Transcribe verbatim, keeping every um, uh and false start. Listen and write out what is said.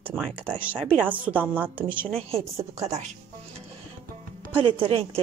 Arkadaşlar. Biraz su damlattım içine. Hepsi bu kadar. Palete renkleri.